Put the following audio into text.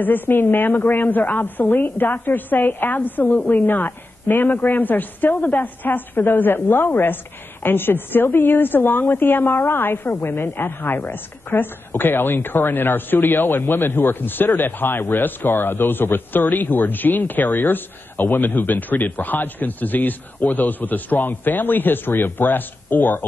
Does this mean mammograms are obsolete? Doctors say absolutely not. Mammograms are still the best test for those at low risk and should still be used along with the MRI for women at high risk. Chris? Okay, Eileen Curran in our studio, and women who are considered at high risk are those over 30 who are gene carriers, women who've been treated for Hodgkin's disease, or those with a strong family history of breast or